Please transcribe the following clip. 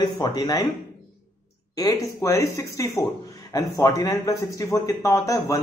Is 49, 8 square is 64 and 49 plus 64 कितना होता है?